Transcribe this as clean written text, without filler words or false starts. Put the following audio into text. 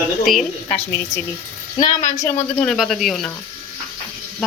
তেল, কাশ্মীরি চিলি। না, মাংসের মধ্যে ধনে পাতা দিও না।